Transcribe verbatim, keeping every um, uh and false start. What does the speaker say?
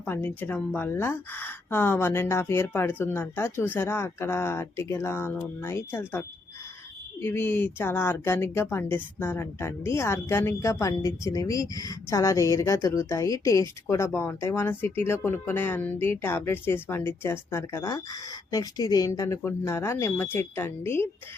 పండించడం వల్ల one and half year పడుతుందంట. చూసారా, అక్కడ అరటి గెలలు ఉన్నాయి. చాలా తక్కువ. ఇవి చాలా ఆర్గానిక్గా పండిస్తున్నారంట అండి. ఆర్గానిక్గా పండించినవి చాలా రేర్గా దొరుకుతాయి. టేస్ట్ కూడా బాగుంటాయి. మనం సిటీలో కొనుక్కునే అన్ని ట్యాబ్లెట్స్ చేసి పండించేస్తున్నారు కదా. నెక్స్ట్ ఇది ఏంటనుకుంటున్నారా? నిమ్మ చెట్టు అండి.